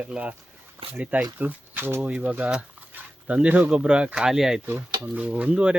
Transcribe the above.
ಎಲ್ಲ ನಡೀತಾ ಇತ್ತು. ಸೊ ಇವಾಗ ತಂದಿರೋ ಗೊಬ್ಬರ ಖಾಲಿ ಆಯಿತು. ಒಂದು 1.5.